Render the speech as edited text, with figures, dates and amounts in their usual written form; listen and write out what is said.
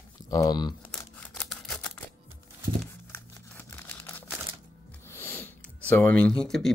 So, I mean, he could be